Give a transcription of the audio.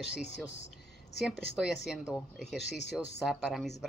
Ejercicios. Siempre estoy haciendo ejercicios para mis brazos.